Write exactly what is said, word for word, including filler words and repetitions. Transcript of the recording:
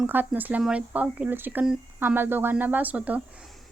खात नसल्यामुळे पाव किलो चिकन आम्हाला दोघांना बास होतं.